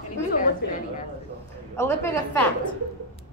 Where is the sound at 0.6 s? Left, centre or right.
Left.